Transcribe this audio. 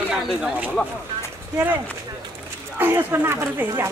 नाप्दै जाउँ अब ल। के अरे यसको नापेर चाहिँ हेरिहाल्नु।